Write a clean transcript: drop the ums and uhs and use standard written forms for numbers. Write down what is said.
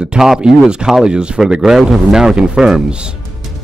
The top U.S. colleges for the growth of American firms.